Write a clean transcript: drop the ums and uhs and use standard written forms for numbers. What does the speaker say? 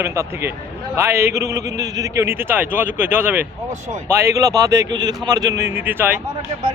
তার থেকে। ভাই, এই গরুগুলো কিন্তু যদি কেউ নিতে চায় যোগাযোগ করে দেওয়া যাবে? অবশ্যই। বা এগুলো বাদে কেউ যদি খামার জন্য নিতে চায়? আমার।